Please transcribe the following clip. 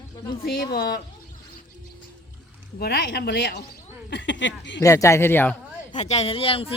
ลุงซีบ่ได้คันบ่แล้ว แล้วใจเธอเดียว ถ้าใจเธอเรื่อง